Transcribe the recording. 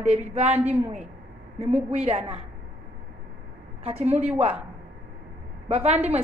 Ebivandimwe ne mugwirana. Kati muliwa bavandimwe?